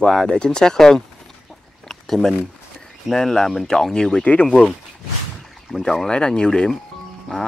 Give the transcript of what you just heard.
Và để chính xác hơn thì mình nên là mình chọn nhiều vị trí trong vườn, mình chọn lấy ra nhiều điểm. Đó.